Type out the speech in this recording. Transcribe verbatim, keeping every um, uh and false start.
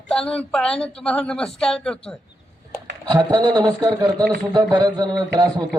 हातानं पायाने तुम्हाला नमस्कार करतोय. हातानं नमस्कार करताना सुद्धा बऱ्याच जणांना त्रास होतो.